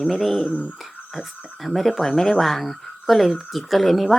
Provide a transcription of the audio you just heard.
ไม่ได้ปล่อยไม่ได้วาง ก็เลยจิตก็เลยไม่ว่า